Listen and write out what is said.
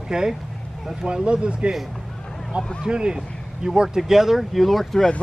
Okay? That's why I love this game. Opportunities. You work together, you work through adversity.